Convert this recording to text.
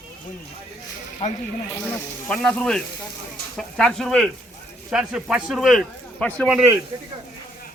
50 रुपये, 400 रुपये, 400, 500 रुपये, 500 मान रे.